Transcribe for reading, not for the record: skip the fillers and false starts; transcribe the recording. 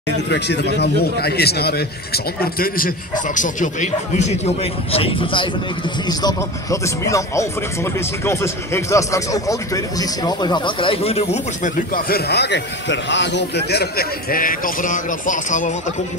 In de track zitten. We gaan wel kijken eens naar Xander Teunissen. Straks zat hij op 1, nu zit hij op 1. 7,95, wie is dat dan? Dat is Milan Alfrink van de Pissie Crossers. Heeft daar straks ook al die tweede positie in handen gehad. Dan krijgen we de Woepers met Luca Verhagen. Verhagen op de derde plek. En kan Verhagen dat vasthouden, want dan komt